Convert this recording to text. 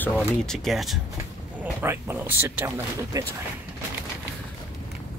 So I need to get, right, well, I'll sit down a little bit.